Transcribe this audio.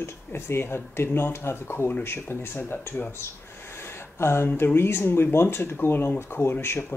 If they did not have the co-ownership, and they said that to us. And the reason we wanted to go along with co-ownership